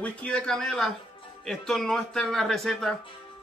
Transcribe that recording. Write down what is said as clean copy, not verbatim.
Whisky de canela, esto no está en la receta.